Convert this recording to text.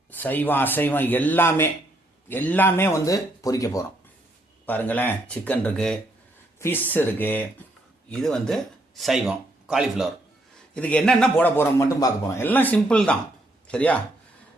சைவம் அசைவம் எல்லாமே எல்லாமே வந்து பொரிக்க போகிறோம். பாருங்களேன், சிக்கன் இருக்குது, ஃபிஷ் இருக்குது, இது வந்து சைவம் காலிஃப்ளவர். இதுக்கு என்னென்ன போட போகிறோம் மட்டும் பார்க்க போகிறோம். எல்லாம் சிம்பிள் தான், சரியா?